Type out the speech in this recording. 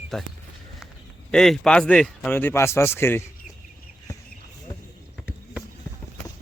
তাই এই পাস দে, আমি যদি পাস পাস খেলি।